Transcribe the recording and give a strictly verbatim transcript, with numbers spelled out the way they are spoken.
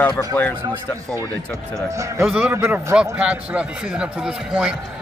Proud of our players and the step forward they took today. It was a little bit of rough patch throughout the season up to this point.